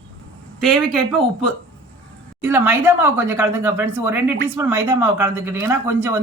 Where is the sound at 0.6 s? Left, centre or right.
Centre.